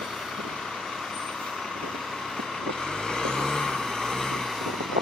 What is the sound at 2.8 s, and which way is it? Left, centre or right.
Vehicle, centre.